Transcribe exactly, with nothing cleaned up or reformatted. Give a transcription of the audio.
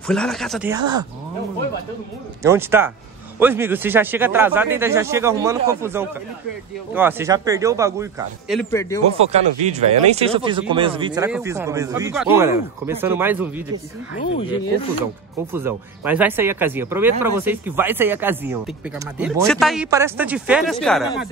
Foi lá na casa dela. Não foi, bateu no muro. Onde tá? Ô, Smigo, você já chega atrasado e ainda já chega arrumando confusão, cara. Ele perdeu. Ó, você já perdeu o bagulho, cara. Ele perdeu. Vamos focar no vídeo, velho. Eu nem sei se eu fiz o começo do vídeo. Será que eu fiz o começo do vídeo? Bom, galera, começando mais um vídeo aqui. Ai, é confusão, confusão. Mas vai sair a casinha. Prometo pra vocês que vai sair a casinha. Tem que pegar madeira. Você tá aí, parece que tá de férias, cara.